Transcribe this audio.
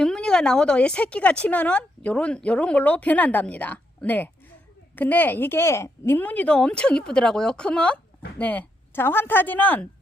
민무늬가 나오도 이 새끼가 치면은 요런 걸로 변한답니다. 네. 근데 이게 민무늬도 엄청 이쁘더라고요. 크면. 네. 자, 환타지는.